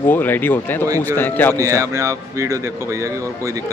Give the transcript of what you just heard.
वो रेडी होते हैं तो पूछते हैं क्या पूछा। अपने आप वीडियो देखो भैया की, और कोई दिक्कत।